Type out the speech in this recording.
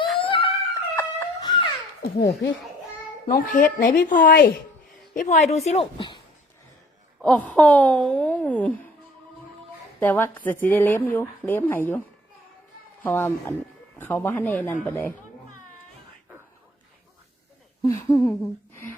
โอ้โหพี่ น้องเพชรไหนพี่พลอย พี่พลอยดูสิลูก โอ้โห แต่ว่าจะสิได้เล็มอยู่ เล็มให้อยู่ เพราะว่าอันเขาบ้านในนั่นไปเลย